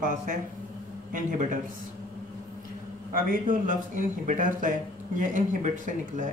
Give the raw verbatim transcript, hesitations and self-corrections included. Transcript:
पास है इनहिबिटर्स। अब ये जो लफ्ज़ इनहिबिटर्स है, ये इनहिबिट से निकला है।